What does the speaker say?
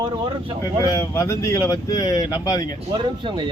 ஒரு நிமிஷம். வதந்திகளை வந்து நம்பாதீங்க. ஒரு நிமிஷங்க.